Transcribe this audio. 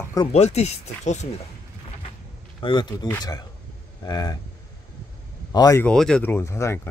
그럼 멀티시트 좋습니다. 아, 이건 또 누구 차요? 예. 아, 이거 어제 들어온 사장님.